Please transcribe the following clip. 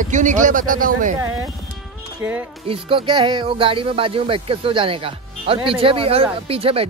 क्यों निकले बताता हूँ मैं। कि इसको क्या है, वो गाड़ी में बाजू में बैठ के सो जाने का, और पीछे भी, और पीछे बैठ।